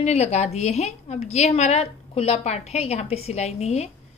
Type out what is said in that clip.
मैंने लगा दिए हैं। अब ये हमारा खुला पार्ट है, यहाँ पे सिलाई नहीं है।